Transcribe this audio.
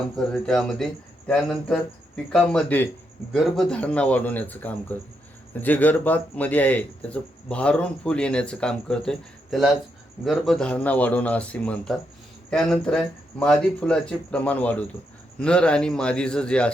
करते त्यामध्ये. त्यानंतर पिकामध्ये गर्भधारणा वाढवण्याचं काम करते. जे गर्भामध्ये आहे त्याचं भारून फूल येण्याचं काम करते, त्यालाच गर्भधारणा वाढवणं असे म्हणतात. त्यानंतर आहे मादी फुलाचे प्रमाण वाढवतो. नर आणि मादीचं जे.